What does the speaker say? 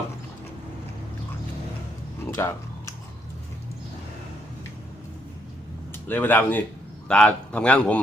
ก็เลยไปตามนี้ตาทำงานผม